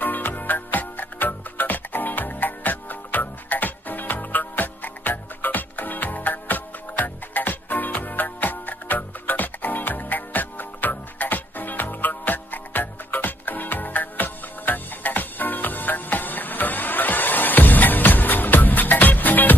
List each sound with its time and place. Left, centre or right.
0.0 s music: left